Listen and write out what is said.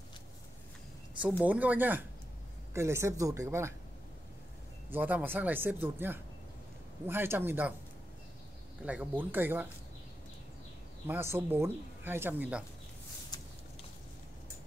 Số 4 các bác nhá. Cây này xếp rụt đấy các bác này. Giò tam bảo sắc này xếp rụt nhá. Cũng 200.000 đồng. Cái này có 4 cây các bạn. Mã số 4 200.000 đồng.